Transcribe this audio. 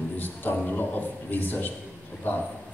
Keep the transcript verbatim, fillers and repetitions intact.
Who's done a lot of research about.